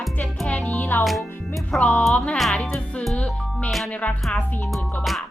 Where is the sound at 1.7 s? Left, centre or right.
Left.